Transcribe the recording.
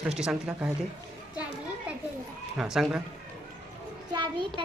सृष्टी, सांग तिला काय ते. चावी. हां, सांग बरं. चावी.